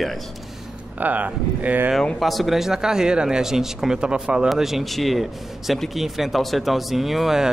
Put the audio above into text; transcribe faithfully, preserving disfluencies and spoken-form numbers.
Ah, é um passo grande na carreira, né? A gente, como eu estava falando, a gente sempre que enfrentar o Sertãozinho, é,